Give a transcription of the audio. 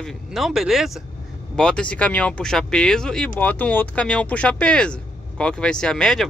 Não, beleza. Bota esse caminhão puxar peso e bota um outro caminhão puxar peso. Qual que vai ser a média?